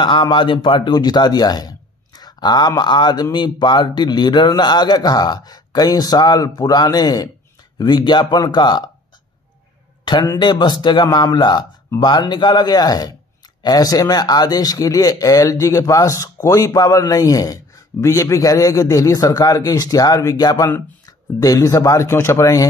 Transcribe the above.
आम आदमी पार्टी को जिता दिया है। आम आदमी पार्टी लीडर ने आगे कहा, कई साल पुराने विज्ञापन का ठंडे बस्ते का मामला बाहर निकाला गया है। ऐसे में आदेश के लिए एलजी के पास कोई पावर नहीं है। बीजेपी कह रही है कि दिल्ली सरकार के इश्तिहार विज्ञापन दिल्ली से बाहर क्यों छप रहे हैं।